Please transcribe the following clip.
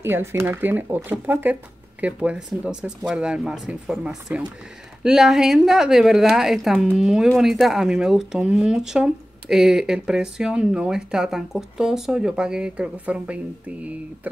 Y al final tiene otro pocket que puedes entonces guardar más información. La agenda de verdad está muy bonita. A mí me gustó mucho. El precio no está tan costoso. Yo pagué, creo que fueron 23.